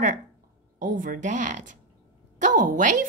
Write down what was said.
Over that. Go away.